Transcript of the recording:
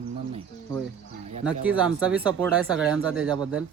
नाही. होय. हा, नक्कीच आमचा बी सपोर्ट आहे सगळ्यांचा त्याच्याबद्दल.